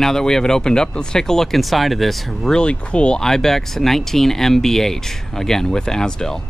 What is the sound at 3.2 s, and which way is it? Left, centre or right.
Speech, centre.